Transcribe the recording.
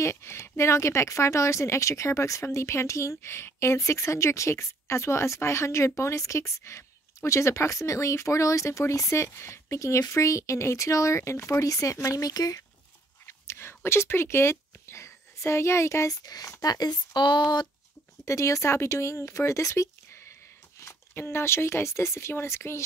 Then I'll get back $5 in extra Carebucks from the Pantene and 600 kicks as well as 500 bonus kicks, which is approximately $4.40, making it free and a $2.40 moneymaker, which is pretty good. So yeah, you guys, that is all the deals that I'll be doing for this week. And I'll show you guys this if you want to screenshot.